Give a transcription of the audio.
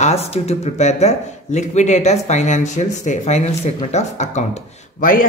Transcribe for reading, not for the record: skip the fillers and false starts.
Asked you to prepare the liquidator's final statement of account. Why